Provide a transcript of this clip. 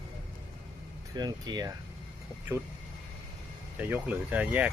เครื่องเกียร์ครบชุด จะยกหรือจะแยก